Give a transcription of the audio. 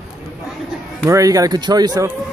Maria, you got to control yourself.